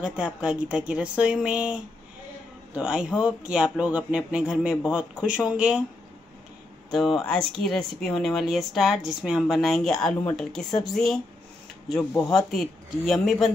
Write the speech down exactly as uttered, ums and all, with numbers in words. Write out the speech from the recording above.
स्वागत है आपका गीता की रसोई में। तो I hope कि आप लोग अपने अपने घर में बहुत खुश होंगे। तो आज की रेसिपी होने वाली है स्टार्ट, जिसमें हम बनाएंगे आलू मटर की सब्ज़ी, जो बहुत ही यम्मी बन।